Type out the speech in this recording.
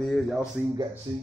Y'all see, we got see.